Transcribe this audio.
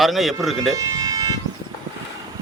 பாருங்க எப்படி இருக்குன்னு.